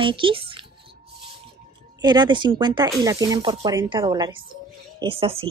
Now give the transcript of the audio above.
X. Era de 50 y la tienen por 40 dólares. Es así.